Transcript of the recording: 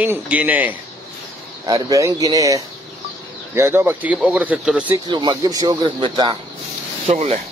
جنيه، 40 جنيه يا دوبك تجيب أجرة التروسيكل وما تجيبش أجرة بتاع شغله.